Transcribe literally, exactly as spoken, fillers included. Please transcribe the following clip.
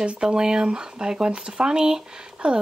Is The Lamb by Gwen Stefani, Hello.